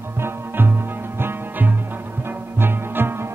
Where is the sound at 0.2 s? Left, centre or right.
Right.